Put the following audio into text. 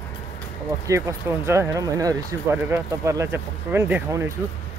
अब के कस्तो हुन्छ हेरौँ होइन, रिसिभ गरेर तपाईँहरूलाई चाहिँ पक्कै पनि देखाउने छु।